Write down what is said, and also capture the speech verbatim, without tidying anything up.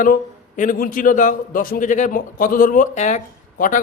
এখানে গুণ চিহ্ন দাও, দশমিকের জায়গায় কত ধরবো? এক। কটা?